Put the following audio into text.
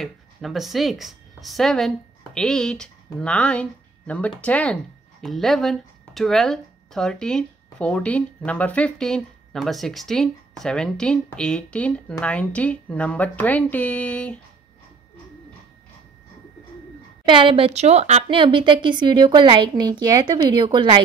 Number 6, 7, 8, 9, number 10, 11, 12, 13, 14, number 15, number 16, 17, 18, 19, number 20. प्यारे बच्चों, आपने अभी तक इस वीडियो को लाइक नहीं किया है तो वीडियो को लाइक।